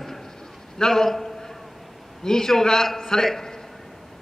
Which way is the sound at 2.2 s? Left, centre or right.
Centre.